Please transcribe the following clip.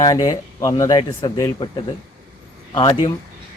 വന്നതായിട്ട് ശ്രദ്ധയിൽപ്പെട്ടത്. ആദ്യം